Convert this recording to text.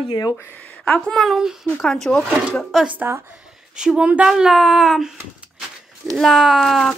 Eu. Acum luăm un cancioc, adică ăsta, și vom da la